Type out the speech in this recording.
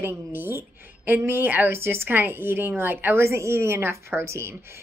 Meat in me. I was just kind of eating, like, I wasn't eating enough protein.